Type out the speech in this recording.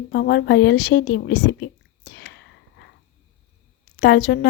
মামার ভাইরাল সেই ডিম রেসিপি। তার জন্য।